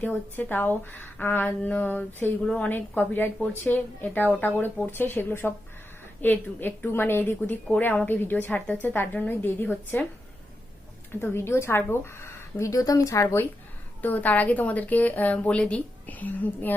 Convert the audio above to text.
হচ্ছে, তাও সেইগুলো অনেক কপিরাইট পড়ছে, এটা ওটা করে পড়ছে, সেগুলো সব একটু মানে এদিক ওদিক করে আমাকে ভিডিও ছাড়তে হচ্ছে, তার জন্যই দেরি হচ্ছে। তো ভিডিও ছাড়বো, ভিডিও তো আমি ছাড়বই। তো তার আগে তোমাদেরকে বলে দিই।